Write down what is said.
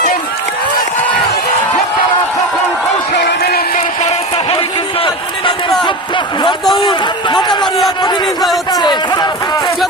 যখন কৌশল অবলম্বন করে তখনই কিন্তু তাদের নটা বাড়িয়া কঠিন এনজয় হচ্ছে। প্রিয়।